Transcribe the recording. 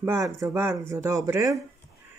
Bardzo, bardzo dobry.